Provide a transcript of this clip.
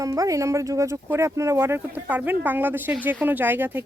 এই নাম্বারে যোগাযোগ করে আপনারা অর্ডার করতে পারবেন বাংলাদেশের যে কোনো জায়গা থেকে।